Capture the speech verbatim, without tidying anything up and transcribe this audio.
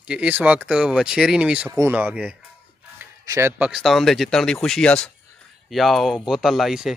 कि इस वक्त वछेरी ने भी सुकून आ गया। शायद पाकिस्तान दे जितन दी खुशी अस या बोतल लाई से।